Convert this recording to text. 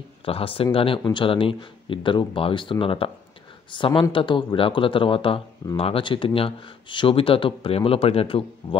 రహస్యంగానే ఉంచాలని ఇద్దరూ భావిస్తున్నారట. సమంతతో విడాకుల తర్వాత నాగచైతన్య శోభితతో ప్రేమలో పడినట్లు.